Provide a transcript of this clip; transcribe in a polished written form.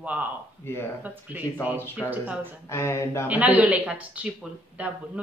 Wow. Yeah, that's crazy. 50,000 subscribers. 50,000. And now you're like at triple, double. No.